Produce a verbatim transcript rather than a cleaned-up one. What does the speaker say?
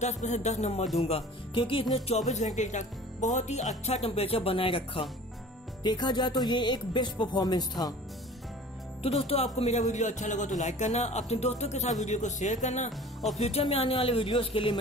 दस में से दस नंबर दूंगा, क्योंकि इसने चौबीस घंटे तक बहुत ही अच्छा टेम्परेचर बनाए रखा। देखा जाए तो ये एक बेस्ट परफॉर्मेंस था। तो दोस्तों, आपको मेरा वीडियो अच्छा लगा तो लाइक करना, अपने दोस्तों के साथ वीडियो को शेयर करना और फ्यूचर में आने वाले वीडियोस के लिए।